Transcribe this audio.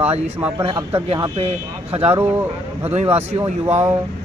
आज ये समापन है। अब तक यहाँ पे हजारों भदोही वासियों, युवाओं,